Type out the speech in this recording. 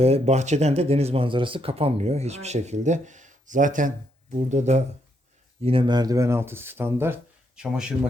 Bahçeden de deniz manzarası kapanmıyor hiçbir şekilde. Zaten burada da yine merdiven altı standart çamaşır.